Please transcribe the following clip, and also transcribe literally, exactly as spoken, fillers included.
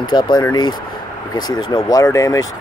Up underneath, you can see there's no water damage.